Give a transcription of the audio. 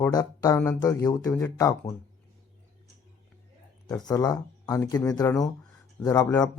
थोड्याच टाईमनंतर घेऊ ते म्हणजे टाकून. तर चला आणखीन मित्रांनो, जर आपल्याला.